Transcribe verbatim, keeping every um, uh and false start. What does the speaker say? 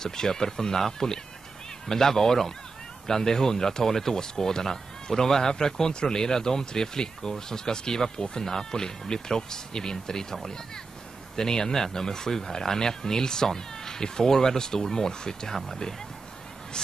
Uppköpare från Napoli. Men där var de, bland det hundratalet åskådarna. Och de var här för att kontrollera de tre flickor som ska skriva på för Napoli och bli proffs i vinter i Italien. Den ene, nummer sju här, Anette Nilsson, är forward och stor målskytt i Hammarby.